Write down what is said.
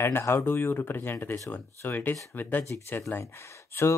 And how do you represent this one? So it is with the zigzag line. So